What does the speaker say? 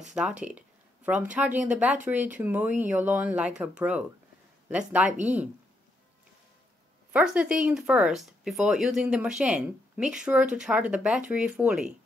Started. From charging the battery to mowing your lawn like a pro. Let's dive in. First thing first, before using the machine, make sure to charge the battery fully.